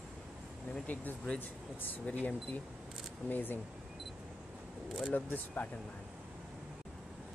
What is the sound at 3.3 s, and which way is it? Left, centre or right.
Speech, left.